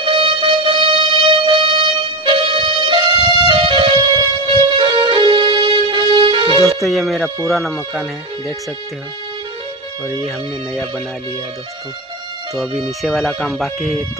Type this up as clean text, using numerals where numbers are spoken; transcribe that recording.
तो दोस्तों ये मेरा पुराना मकान है, देख सकते हो, और ये हमने नया बना लिया है दोस्तों। तो अभी नीचे वाला काम बाकी है।